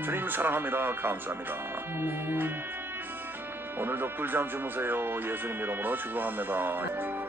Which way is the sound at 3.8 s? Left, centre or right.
Right.